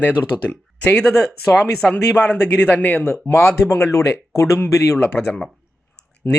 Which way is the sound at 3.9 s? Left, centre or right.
Left.